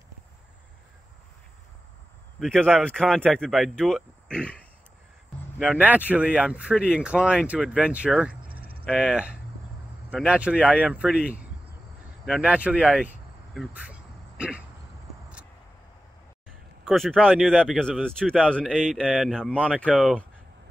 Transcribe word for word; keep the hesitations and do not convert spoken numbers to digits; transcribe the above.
Because I was contacted by dual. Now, naturally, I'm pretty inclined to adventure. Uh, now, naturally, I am pretty. Now, naturally, I am. Of course, we probably knew that because it was two thousand eight and Monaco.